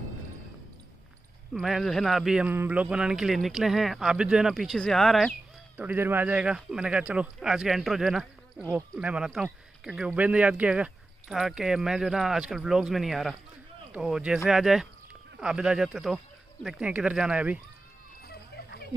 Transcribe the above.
मैं जो है ना अभी हम ब्लॉग बनाने के लिए निकले हैं। आबिद जो है ना पीछे से आ रहा है, थोड़ी देर में आ जाएगा। मैंने कहा चलो आज का इंट्रो जो है ना वो मैं बनाता हूँ, क्योंकि उबैद ने याद किया था कि मैं जो है ना आजकल ब्लॉग्स में नहीं आ रहा। तो जैसे आ जाए आबिद आ जाते तो देखते हैं किधर जाना है अभी।